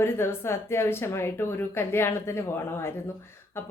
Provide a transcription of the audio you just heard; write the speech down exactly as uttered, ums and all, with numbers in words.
ഒരു ദിവസം അത്യാവശ്യമായിട്ട് ഒരു കല്യാണത്തിന് പോകണമായിരുന്നു. അപ്പോൾ.